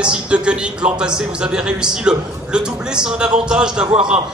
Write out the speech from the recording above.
Deceuninck, l'an passé, vous avez réussi le doublé. C'est un avantage d'avoir